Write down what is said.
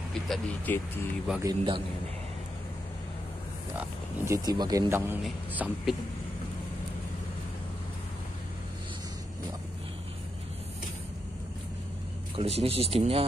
Kita di Jeti Bagendang ini. Ya, ini Jeti Bagendang nih, Sampit. Ya. Kalau di sini sistemnya